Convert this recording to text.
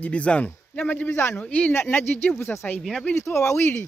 Majibizano. Na majibizano hii najijibu sasa hivi, inabidi tuwe wawili.